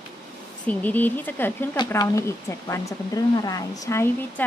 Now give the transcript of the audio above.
สิ่งดีๆที่จะเกิดขึ้นกับเราในอีก 7 วันจะเป็นเรื่องอะไร ใช้วิจ